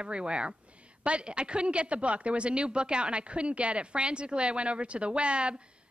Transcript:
Everywhere. But I couldn't get the book. There was a new book out, and I couldn't get it. Frantically, I went over to the web.